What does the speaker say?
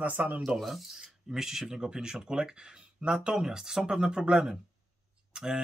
Na samym dole i mieści się w niego 50 kulek. Natomiast są pewne problemy.